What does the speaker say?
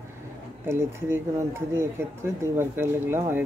তাহলে 3 গুণন 3 এক্ষেত্রে দুইবার করে লিখলাম, আর।